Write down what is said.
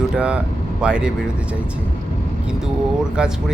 ওটা বাইরে বেরোতে চাইছে, কিন্তু ওর কাজ করে।